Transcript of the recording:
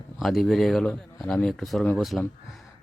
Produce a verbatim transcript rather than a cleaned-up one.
আদি বেরিয়ে গেল আর আমি একটু শোরুমে বসলাম।